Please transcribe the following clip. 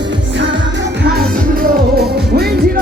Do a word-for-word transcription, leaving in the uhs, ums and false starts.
사랑은 탓으로. 왠지.